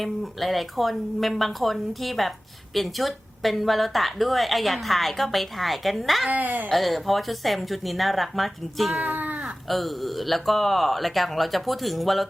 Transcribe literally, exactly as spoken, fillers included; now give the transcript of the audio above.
มหลาย ๆ คนเมมบางคนที่แบบเปลี่ยนชุดเป็นวาโลตะด้วยอะอยากถ่ายก็ไปถ่ายกันนะ เออ เออเพราะว่าชุดเซมชุดนี้น่ารักมากจริง มาก ๆ เออ แล้วก็รายการของเราจะพูดถึงวาโล